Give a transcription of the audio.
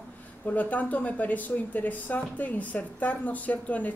Por lo tanto, me pareció interesante insertar, ¿no es cierto?, en